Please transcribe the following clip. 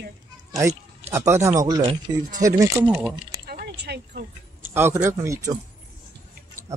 아이, 아빠가 다 먹을래. 채림이 거 먹어. I want to try Coke. 아, 그래? 그럼 이쪽.